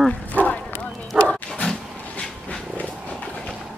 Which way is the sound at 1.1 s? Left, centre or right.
Centre.